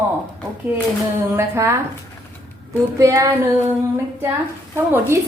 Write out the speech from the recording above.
โอเคหนึ่งนะคะ ปูเปียหนึ่งนะจ๊ะ ทั้งหมด